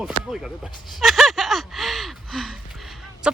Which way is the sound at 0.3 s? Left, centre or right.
Centre.